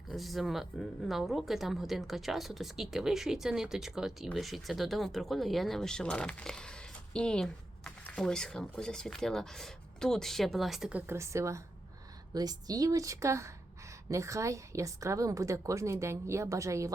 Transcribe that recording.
На уроки, там годинка часу, то скільки вишиється ниточка, от і вишиється. Додому приходила, я не вишивала. І ось схемку засвітила. Тут ще була ось така красива листівочка. Нехай яскравим буде кожний день. Я бажаю.